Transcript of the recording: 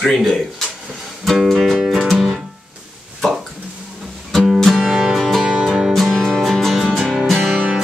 Green Day. Fuck.